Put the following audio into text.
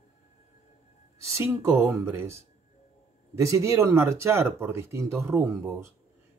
Cinco hombres decidieron marchar por distintos rumbos.